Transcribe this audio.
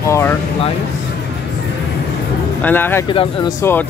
R-Lines. En daar heb je dan een soort